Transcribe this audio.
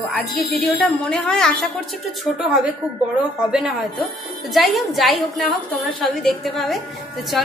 আজকে ভিডিওটা মনে হয় আশা করছি একটু ছোট হবে, খুব বড় হবে না হয়তো। তো যাই হোক না হোক তোমরা সবই দেখতে পাবে। তো চলো।